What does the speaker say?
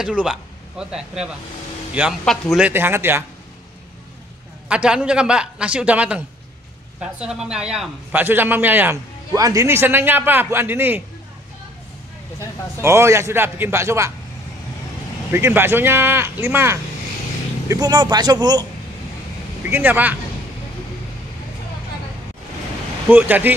Dulu, Pak. Oh, teh berapa? Ya 4 boleh teh hangat ya. Ada anunya kan, Mbak? Nasi udah mateng. Bakso sama mie ayam. Bakso sama mie ayam. Bu Andini senangnya apa, Bu Andini? Biasanya bakso. Oh ya sudah, bikin bakso, Pak. Bikin baksonya 5. Ibu mau bakso, Bu? Bikin ya, Pak. Bu, jadi